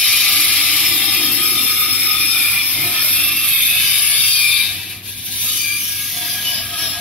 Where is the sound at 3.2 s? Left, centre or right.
Left.